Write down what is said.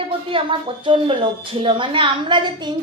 প্রতি আমার প্রচণ্ড লোভ ছিল, মানে আমরা যে তিন